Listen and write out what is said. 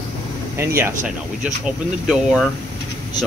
And yes, I know, we just opened the door, so